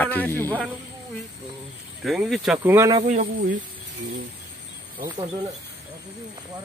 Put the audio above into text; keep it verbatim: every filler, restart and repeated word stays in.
Deng iki jagongan aku ya kuwi. Aku kondo nek aku ki.